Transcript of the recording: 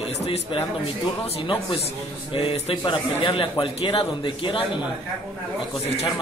Estoy esperando mi turno, si no, pues estoy para pelearle a cualquiera, donde quieran y a cosechar.